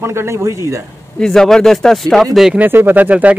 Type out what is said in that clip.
Open करने की वही चीज है जी, जबरदस्त स्टफ देखने से ही पता चलता है।